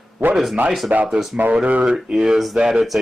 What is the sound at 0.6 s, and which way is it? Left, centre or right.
Speech, right.